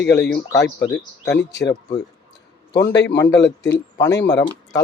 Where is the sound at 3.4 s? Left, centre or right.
Left.